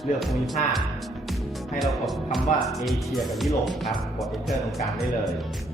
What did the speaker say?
เลือกภูมิภาค ให้เรากดคำว่าเอเชียกับยุโรปครับ กด Enter ตรงกลางได้เลย